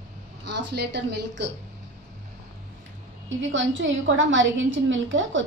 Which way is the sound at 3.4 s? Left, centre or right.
Right.